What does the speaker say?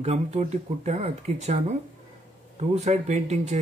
Gum తోటి కుట్టాను, అతికిచ్చాను. Two side painting.